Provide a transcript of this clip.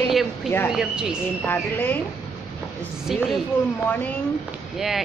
Queen William Street. In Adelaide. It's City. Beautiful morning. Yeah.